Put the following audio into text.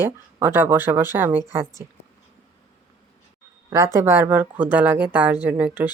ওটা বসে বসে আমি খাচ্ছি। রাতে বারবার ক্ষুধা লাগে, তার জন্য একটু।